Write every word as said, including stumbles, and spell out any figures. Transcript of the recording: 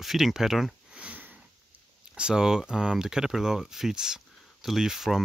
Feeding pattern. So um, the caterpillar feeds the leaf from